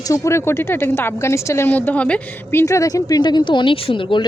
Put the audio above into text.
উপরের কোটিটা এটা কিন্তু আফগান স্টাইলের মধ্যে হবে। প্রিন্টটা দেখেন, প্রিন্টটা কিন্তু অনেক সুন্দর, গোল্ডেন।